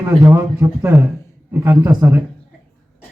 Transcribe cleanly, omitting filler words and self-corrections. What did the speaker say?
జవాబు చెప్తే ఇంకంతా సరే.